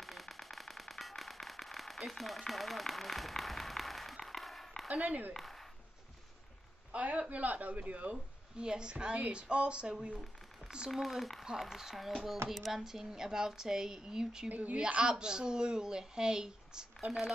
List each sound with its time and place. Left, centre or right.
0.0 s firecracker: centre
4.8 s speech: right
5.3 s a sound: centre
6.9 s speech: right
8.5 s speech: centre
10.9 s speech: centre
14.5 s a woman's voice: right
14.8 s speech: centre